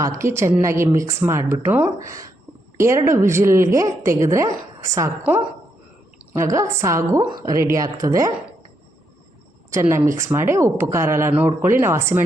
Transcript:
ಹಾಕಿ ಚೆನ್ನಾಗಿ ಮಿಕ್ಸ್ ಮಾಡಿಬಿಟ್ಟು 2 ವಿಜಿಲ್ಗೆ ತೆಗೆದ್ರೆ ಸಾಕು. ಆಗ ಸಾಗು ರೆಡಿ ಆಗ್ತದೆ. ಚೆನ್ನಾಗಿ ಮಿಕ್ಸ್ ಮಾಡಿ ಉಪ್ಪು ಖಾರ ಎಲ್ಲ ನೋಡ್ಕೊಳ್ಳಿ. ನಾವು.